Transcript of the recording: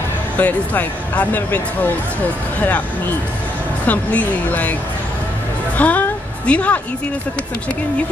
But it's like, I've never been told to cut out meat completely. Like, huh? Do you know how easy it is to cook some chicken? You